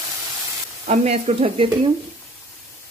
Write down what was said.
अब मैं इसको ढक देती हूँ।